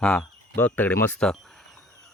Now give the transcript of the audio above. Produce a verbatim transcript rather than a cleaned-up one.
हां, बघ तगडे मस्त.